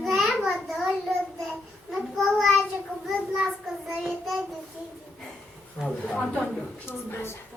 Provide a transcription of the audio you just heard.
Неба до людей. Миколайчику, будь ласка, завітай до всіх дітей. Антон.